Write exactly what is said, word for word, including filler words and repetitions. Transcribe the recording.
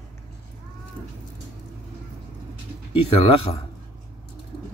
Y cerraja.